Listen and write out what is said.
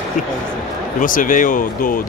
E você veio do